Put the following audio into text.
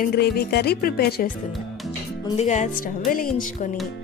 Gravy curry prepare చేస్తున్నా. ముందుగా stove వెలిగించుకొని.